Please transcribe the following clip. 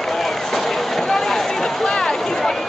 You don't even see the flag. He's like.